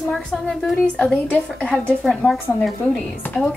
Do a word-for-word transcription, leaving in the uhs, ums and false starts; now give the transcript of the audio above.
Marks on their booties? Oh, they diff- have different marks on their booties. Okay.